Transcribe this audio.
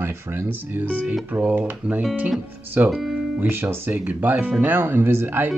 My friends, is April 19th. So we shall say goodbye for now and visit